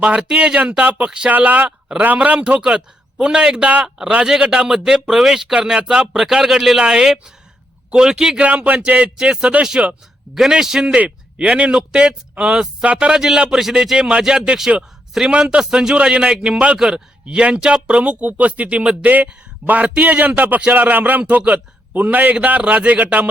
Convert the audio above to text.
भारतीय जनता पक्षाला रामराम ठोकत पुन्हा एकदा राजे गटामध्ये प्रवेश करण्याचा प्रकार घडलेला आहे. कोळकी ग्रामपंचायतचे सदस्य गणेश शिंदे यांनी नुकतेच सातारा जिल्हा परिषदेचे माजी अध्यक्ष श्रीमंत संजीवराजे नाईक निंबाळकर यांच्या प्रमुख उपस्थितीमध्ये भारतीय जनता पक्षाला रामराम ठोकत पुन्हा एकदा राजे गटामध्ये.